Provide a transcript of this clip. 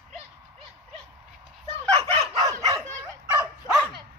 Runt, runt, runt. Salve, salve, salve, salve.